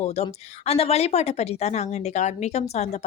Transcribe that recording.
போதும். அந்த வழிபாட்டை பற்றி தான் நாங்கள் இன்றைக்கு ஆன்மீகம் சார்ந்த.